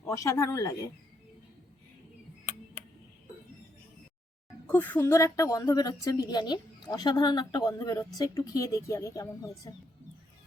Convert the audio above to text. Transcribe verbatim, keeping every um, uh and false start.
অসাধারণ লাগে। খুব সুন্দর একটা গন্ধ বেরোচ্ছে বিরিয়ানির, অসাধারণ একটা গন্ধ বেরোচ্ছে। একটু খেয়ে দেখি আগে কেমন হয়েছে।